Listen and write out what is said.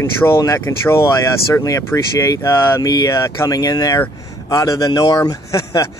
Control, net control. I certainly appreciate me coming in there out of the norm.